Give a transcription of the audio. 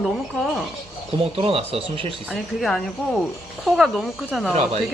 너무 커. 구멍 뚫어놨어. 숨 쉴 수 있어. 아니, 그게 아니고 코가 너무 크잖아. 이리 와봐. 되게.